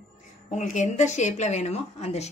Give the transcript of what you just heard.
உங்களுக்கு எந்த ஷேப்பில் வேணுமோ அந்த